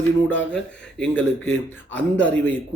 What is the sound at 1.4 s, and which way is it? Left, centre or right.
Speech, left.